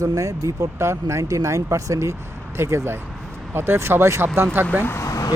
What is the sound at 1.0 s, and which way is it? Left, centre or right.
Speech, right.